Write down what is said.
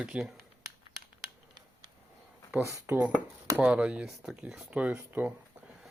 Такі по 100 пара есть таких, 100 и 100.